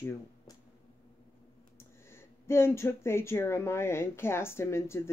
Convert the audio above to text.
You. Then took they Jeremiah and cast him into the